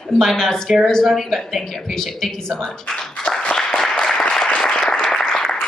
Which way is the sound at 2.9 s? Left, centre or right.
Centre.